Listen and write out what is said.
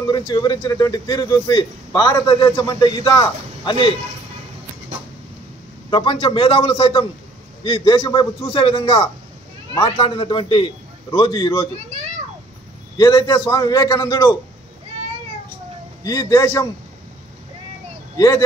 గురించి వివరించినటువంటి తీరు చూసి భారతదేశం అంటే ఇదా అని ప్రపంచ మేధావులు సైతం ఈ దేశం వైపు చూసే విధంగా మాట్లాడినటువంటి రోజు ఈ రోజు. ఏదైతే స్వామి వివేకానందుడు ఈ దేశం ఏ